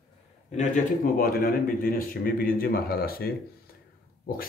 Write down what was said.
Energetik mübadilənin bildiyiniz kimi birinci mərhələsi.